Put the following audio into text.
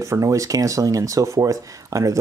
For noise canceling and so forth under the